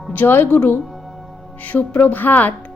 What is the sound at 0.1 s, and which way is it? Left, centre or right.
Speech, left.